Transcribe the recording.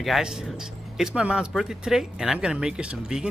Guys, it's my mom's birthday today, and I'm gonna make her some vegan